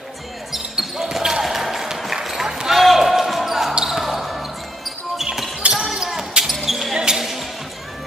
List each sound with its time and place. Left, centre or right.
0.5 s basketball bounce: centre
7.0 s basketball bounce: centre